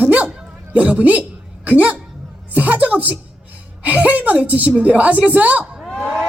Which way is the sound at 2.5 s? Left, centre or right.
Right.